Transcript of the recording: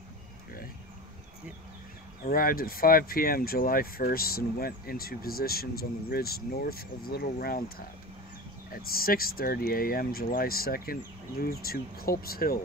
Okay. Yeah. Arrived at 5 p.m. July 1st and went into positions on the ridge north of Little Round Top. At 6:30 a.m. July 2nd, moved to Culp's Hill.